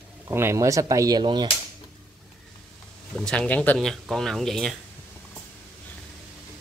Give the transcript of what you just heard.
Con này mới xách tay về luôn nha. Bình xăng trắng tinh nha, con nào cũng vậy nha.